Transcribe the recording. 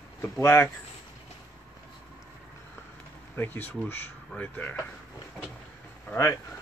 The black Nike swoosh right there. All right.